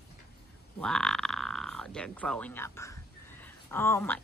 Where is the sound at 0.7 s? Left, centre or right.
Centre.